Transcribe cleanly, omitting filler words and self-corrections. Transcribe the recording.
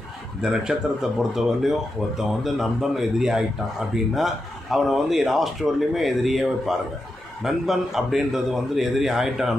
இந்த நட்சத்திரத்தை பொறுத்தவரையிலையும் ஒருத்தன் வந்து நண்பன் எதிரி ஆகிட்டான் அப்படின்னா அவனை வந்து லாஸ்ட் வரலையுமே எதிரியே பாருங்கள். நண்பன் அப்படின்றது வந்து எதிரி ஆகிட்டான்.